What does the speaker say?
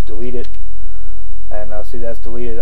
Delete it. And see, that's deleted.